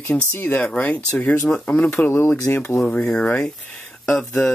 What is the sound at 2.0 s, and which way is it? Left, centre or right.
Speech, left.